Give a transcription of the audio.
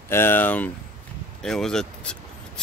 It was a